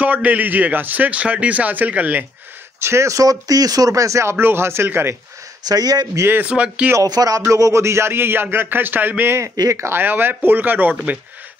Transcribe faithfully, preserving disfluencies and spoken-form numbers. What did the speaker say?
Shot ले लीजिएगा, six thirty से हासिल कर लें, छः सौ तीस रुपये से आप लोग हासिल करें। सही है, ये इस वक्त की ऑफर आप लोगों को दी जा रही है। ये अंगरखा स्टाइल में एक आया हुआ है पोल्का डॉट में।